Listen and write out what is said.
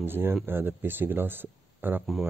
مزيان. هذا plexiglas رقم.